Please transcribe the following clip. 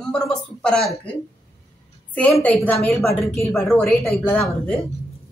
ரொம்ப ரொம்ப சூப்பராக இருக்குது. சேம் டைப் தான், மேல் பார்டர் கீழ் பார்டர் ஒரே டைப்பில் தான் வருது.